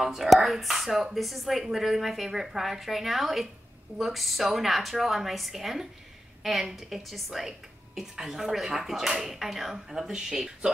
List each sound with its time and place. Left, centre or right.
0.0 s a woman's voice: centre